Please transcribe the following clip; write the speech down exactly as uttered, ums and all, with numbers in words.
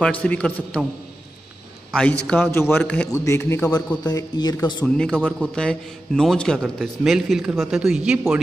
Part से भी कर सकता हूँ। आइज का जो वर्क है वो देखने का वर्क होता है, ईयर का सुनने का वर्क होता है, नोज क्या करता है, स्मेल फील करवाता है। तो ये बॉडी।